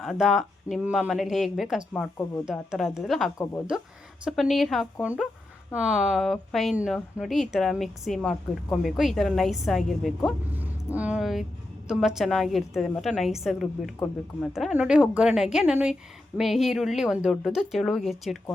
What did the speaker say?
ನಿಮ್ಮ ಮನೇಲಿ ಹೇಗೆ ಬೇಕು ಅಷ್ಟು ಮಾಡ್ಕೋಬೋದು, ಆ ಥರದ್ದೆಲ್ಲ ಹಾಕ್ಕೋಬೋದು. ಸ್ವಲ್ಪ ನೀರು ಹಾಕ್ಕೊಂಡು ಫೈನ್ ನೋಡಿ ಈ ಥರ ಮಿಕ್ಸಿ ಮಾಡ್ಕೊ ಇಟ್ಕೊಬೇಕು. ಈ ಥರ ನೈಸಾಗಿರಬೇಕು, ತುಂಬ ಚೆನ್ನಾಗಿರ್ತದೆ ಮಾತ್ರ. ನೈಸಾಗಿ ರುಬ್ಬಿಟ್ಕೊಬೇಕು ಮಾತ್ರ. ನೋಡಿ, ಒಗ್ಗರಣೆಗೆ ನಾನು ಈರುಳ್ಳಿ ಒಂದು ದೊಡ್ಡದು ತೆಳುಗೆ ಹೆಚ್ಚಿಟ್ಕೊಂಡು.